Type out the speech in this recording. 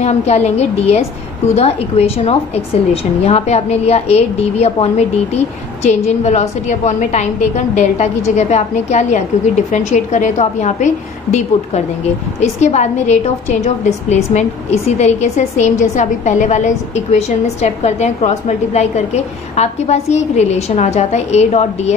हम क्या लेंगे, ds to the equation of acceleration. यहाँ पे आपने लिया a dv upon में dt, change in velocity upon में time taken, delta की जगह पे आपने क्या लिया, क्योंकि डिफ्रेंशिएट कर रहे हैं तो आप यहाँ पे d put कर देंगे। इसके बाद में rate of change of displacement, इसी तरीके से सेम जैसे अभी पहले वाले इक्वेशन में स्टेप करते हैं, क्रॉस मल्टीप्लाई करके आपके पास ये एक रिलेशन आ जाता है a dot ds।